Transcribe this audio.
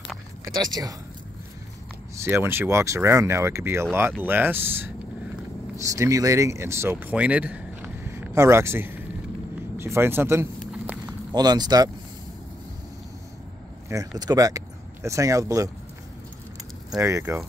I trust you. See how when she walks around now, it could be a lot less stimulating and so pointed. Huh, Roxxy? Did you find something? Hold on, stop. Here, let's go back. Let's hang out with Blue. There you go.